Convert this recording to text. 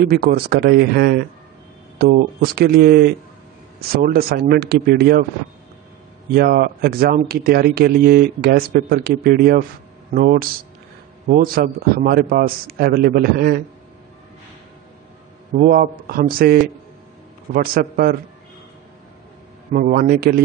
भी कोर्स कर रहे हैं तो उसके लिए सोल्ड असाइनमेंट की पीडीएफ या एग्ज़ाम की तैयारी के लिए गैस पेपर की पीडीएफ, नोट्स, वो सब हमारे पास अवेलेबल हैं। वो आप हमसे व्हाट्सएप पर मंगवाने के लिए।